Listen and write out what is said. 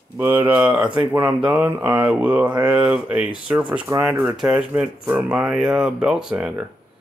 But I think when I'm done, I will have a surface grinder attachment for my belt sander.